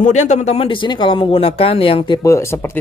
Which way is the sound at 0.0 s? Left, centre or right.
Left.